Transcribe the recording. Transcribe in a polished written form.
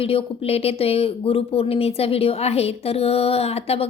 Video खूप late येतोय, गुरुपौर्णिमेचा video आहे. तर आता बघ.